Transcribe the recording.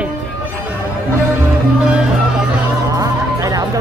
Đó, đây là ông.